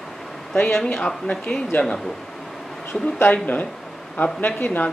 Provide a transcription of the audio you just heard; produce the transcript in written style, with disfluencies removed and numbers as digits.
তাই আমি আপনাকেই জানাবো। শুধু তাই নয়, আপনাকে না।